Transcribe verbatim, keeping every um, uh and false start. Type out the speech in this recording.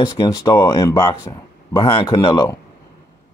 Mexican star in boxing behind Canelo.